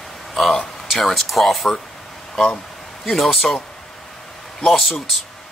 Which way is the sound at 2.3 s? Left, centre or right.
Centre.